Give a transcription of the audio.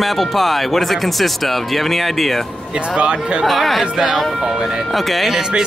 Apple pie, what does it consist of? Do you have any idea? It's vodka. Vodka is the alcohol in it. Okay. And it's